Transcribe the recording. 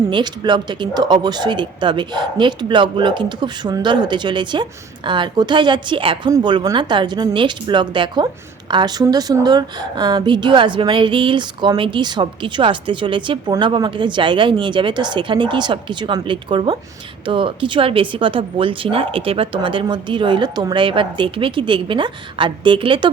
Next ব্লগটা কিন্তু অবশ্যই দেখতে হবে। নেক্সট ব্লগগুলো কিন্তু খুব সুন্দর হতে চলেছে। আর কোথায় যাচ্ছি এখন বলবো না, তার জন্য নেক্সট ব্লগ দেখো। আর সুন্দর সুন্দর ভিডিও আসবে, মানে রিলস, কমেডি সব কিছু আসতে চলেছে। প্রণব আমাকে একটা জায়গায় নিয়ে যাবে, তো সেখানে গিয়ে সব কিছু কমপ্লিট করব। তো কিছু আর বেশি কথা বলছি না, এটা এবার তোমাদের মধ্যেই রইলো। তোমরা এবার দেখবে কি দেখবে না, আর দেখলে তো।